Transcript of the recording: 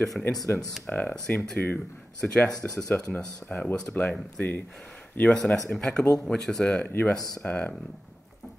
Different incidents seem to suggest this assertiveness was to blame. The USNS Impeccable, which is a US